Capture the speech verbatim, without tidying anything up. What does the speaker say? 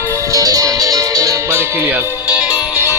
দেখছেন, ডিসপ্লে একবারে ক্লিয়ার।